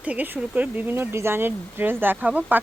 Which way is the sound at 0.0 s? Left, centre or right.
Centre.